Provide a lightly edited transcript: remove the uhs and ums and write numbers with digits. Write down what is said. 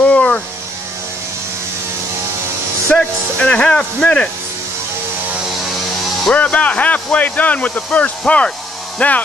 4, 6.5 minutes. We're about halfway done with the first part. Now,